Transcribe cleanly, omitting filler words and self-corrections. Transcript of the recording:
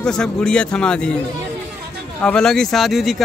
को सब गुड़िया थमा दिए। अब अलग ही शादी उदी।